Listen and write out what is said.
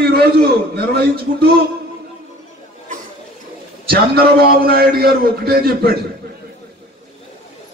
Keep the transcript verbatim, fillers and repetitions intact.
ఈరోజు నిర్వహించుకుంటూ చంద్రబాబు నాయుడు గారు ఒకటే చెప్పాడు.